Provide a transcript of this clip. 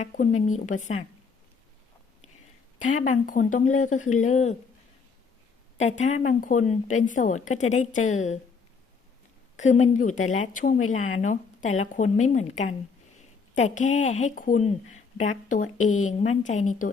คุณมันมีอุปสรรค ถ้าบางคนต้องเลิกก็คือเลิก แต่ถ้าบางคนเป็นโสดก็จะได้เจอ คือมันอยู่แต่ละช่วงเวลาเนาะ แต่ละคนไม่เหมือนกัน แต่แค่ให้คุณรักตัวเองมั่นใจในตัว